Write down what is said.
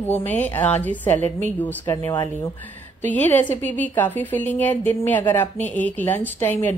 वो मैं आज इस सैलेड में यूज़ करने वाली हूँ। तो ये रेसिपी भी काफ़ी फिलिंग है। दिन में अगर आपने एक लंच टाइम या